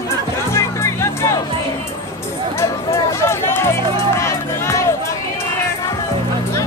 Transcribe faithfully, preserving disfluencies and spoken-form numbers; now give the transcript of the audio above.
Three, three, let's go.